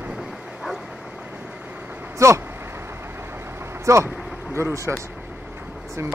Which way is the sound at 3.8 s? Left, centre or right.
Right.